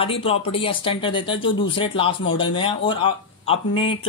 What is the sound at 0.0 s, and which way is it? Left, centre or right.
Speech, centre.